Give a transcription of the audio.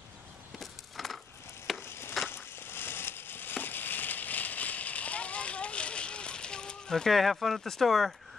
Okay, have fun at the store.